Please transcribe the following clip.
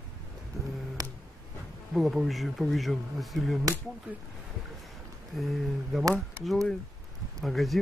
Было поврежден населенные пункты, дома жилые, магазин.